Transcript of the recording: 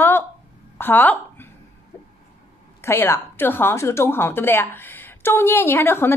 好，可以了，这个横是个中横，对不对？中间你看这个横的。